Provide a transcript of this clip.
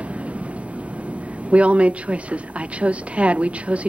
We all made choices. I chose Tad. We chose